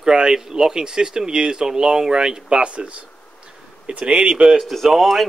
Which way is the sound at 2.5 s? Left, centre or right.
Right.